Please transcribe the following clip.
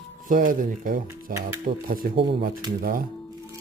써야 되니까요. 자, 또 다시 홈을 맞춥니다.